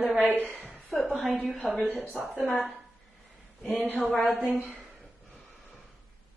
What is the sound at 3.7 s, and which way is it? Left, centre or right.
Speech, left.